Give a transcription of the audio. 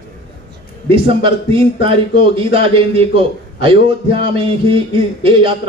दिसंबर 3 तारीख को गीता जयंती को अयोध्या में ही ये यात्रा।